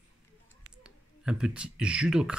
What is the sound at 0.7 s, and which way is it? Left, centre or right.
Speech, centre.